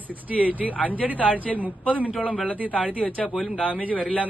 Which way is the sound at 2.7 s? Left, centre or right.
Left.